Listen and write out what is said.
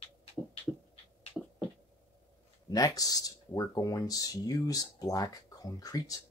Next, we're going to use black concrete.